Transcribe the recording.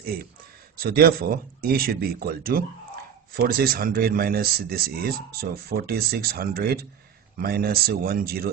A. So therefore A should be equal to 4600 minus this is, so 4600 minus 10.